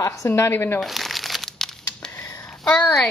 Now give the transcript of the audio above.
And not even know it. All right.